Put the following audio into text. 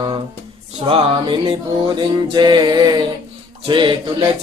స్వామిని పూజించే చేతుల.